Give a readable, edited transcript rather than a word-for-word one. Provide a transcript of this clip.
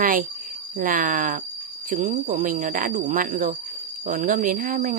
Ngày là trứng của mình nó đã đủ mặn rồi. Còn ngâm đến 20 ngày.